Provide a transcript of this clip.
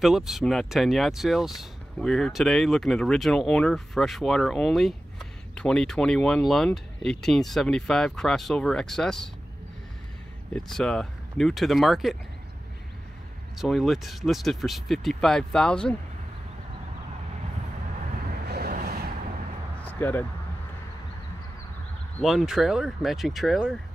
Phillips from Not 10 Yacht Sales. We're here today looking at original owner, freshwater only, 2021 Lund 1875 Crossover XS. It's new to the market. It's only listed for $55,000. It's got a Lund trailer, matching trailer.